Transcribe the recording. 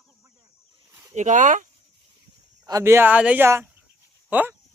એક આ બે આ લઈ જા હો.